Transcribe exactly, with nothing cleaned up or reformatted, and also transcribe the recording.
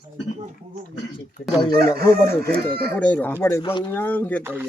เราอย่างเนาะเฮาบ่ได้สนใจกับผู้ใดดอกบ่ได้เบิ่งหยังเฮ็ดเอาเอง